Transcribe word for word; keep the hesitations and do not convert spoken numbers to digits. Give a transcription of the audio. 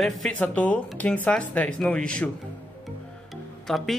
Fit satu king size, there is no issue. Tapi